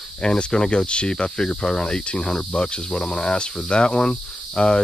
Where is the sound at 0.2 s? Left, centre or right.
Centre.